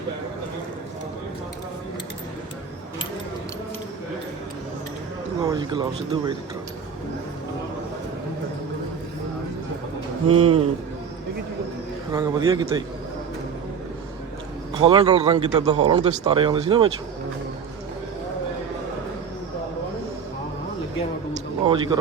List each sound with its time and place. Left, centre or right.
5.4 s speech: centre
10.4 s a man's voice: centre
12.1 s speech: centre
14.8 s speech: centre
21.7 s speech: centre